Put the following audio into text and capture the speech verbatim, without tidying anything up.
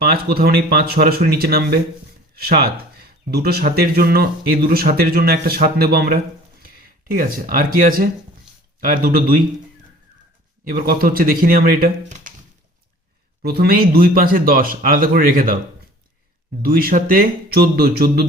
পাঁচ কোথাও নেই, পাঁচ সরাসরি নিচে নামবে। সাত, দুটো সাতের জন্য, এই দুটো সাতের জন্য একটা সাত নেব আমরা, ঠিক আছে। আর কি আছে? আর দুটো দুই। এবার কত হচ্ছে দেখিনি আমরা এটা। প্রথমেই দুই পাঁচে দশ আলাদা করে রেখে দাও, দুই সাতে চোদ্দো, চোদ্দো।